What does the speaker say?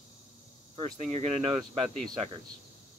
First thing you're going to notice about these suckers.